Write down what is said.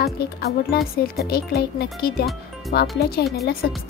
हा केक आवडला असेल तर एक लाईक नक्की द्या व आपल्या चॅनलला सबस्क्राईब.